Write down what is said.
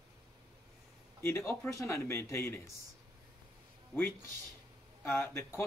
In the operation and maintenance, which the cost.